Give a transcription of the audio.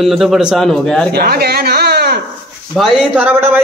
तो परेशान हो गया यार। क्या गया ना भाई थारा बड़ा भाई।